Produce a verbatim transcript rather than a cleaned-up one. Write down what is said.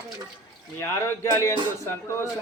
మీ ఆరోగ్యాలు ఎందు సంతోషం.